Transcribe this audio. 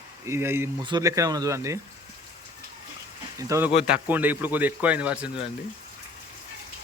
ఇది ముసూరు లెక్కనే ఉన్నది చూడండి. ఇంతకుముందు కొద్దిగా తక్కువ ఉండే, ఇప్పుడు కొద్దిగా ఎక్కువ అయింది వర్షం చూడండి.